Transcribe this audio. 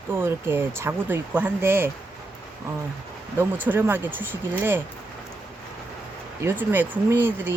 또 이렇게 자구도 있고 한데 너무 저렴하게 주시길래 요즘에 국민들이.